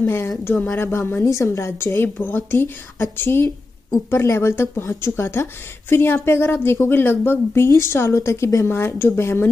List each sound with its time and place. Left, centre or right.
0.0 s a woman's voice: left